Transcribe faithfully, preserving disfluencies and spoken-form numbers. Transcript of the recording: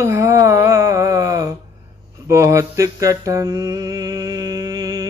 हा बहुत कठिन।